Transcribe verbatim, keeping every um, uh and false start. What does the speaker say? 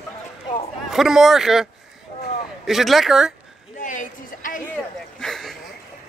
Goedemorgen. Is het lekker? Nee, het is ijzerlekker.